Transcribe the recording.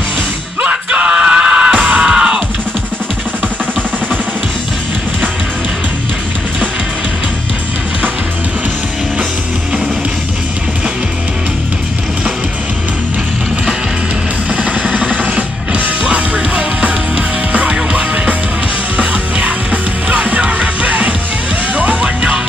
Let's go! Black vultures, draw your weapons! Yes, torture and pain! No one knows.